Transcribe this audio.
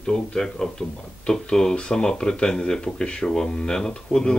Толтек Автобан. Тобто сама претензія поки що вам не надходила?